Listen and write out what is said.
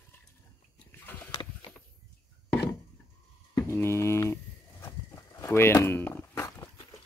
Ini Queen.